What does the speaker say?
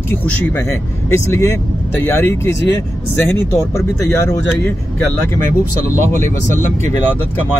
की खुशी में है। इसलिए तैयारी कीजिए, ज़हनी तौर पर भी तैयार हो जाइए कि अल्लाह के महबूब सल्लल्लाहु अलैहि वसल्लम की विलादत का माह।